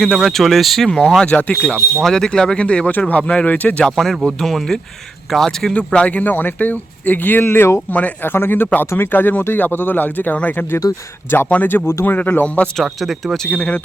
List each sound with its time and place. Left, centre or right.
0.0 s speech: centre
0.9 s speech: centre
3.8 s speech: centre
5.7 s speech: centre
12.7 s speech: centre